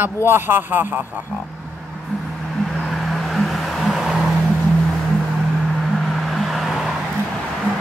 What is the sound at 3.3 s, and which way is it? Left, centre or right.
Vehicle, centre.